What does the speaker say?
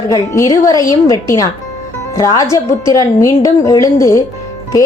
இருவரையும் வெட்டினான். ராஜபுத்திரன் மீண்டும் எழுந்து.